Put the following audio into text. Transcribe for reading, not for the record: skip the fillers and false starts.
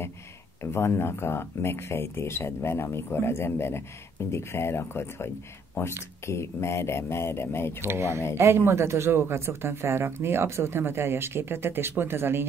vannak a megfejtésedben, amikor az ember mindig felrakod, hogy most ki merre megy, hova megy. Egymondatos dolgokat szoktam felrakni, abszolút nem a teljes képletet, és pont ez a lényeg.